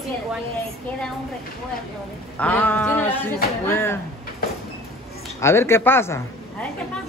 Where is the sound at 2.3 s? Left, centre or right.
Centre.